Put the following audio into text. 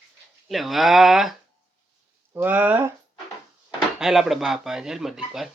એટલે વાહ વાહ. હાલ આપણે બા પાસે હાલ મારો દીકરો હાલ.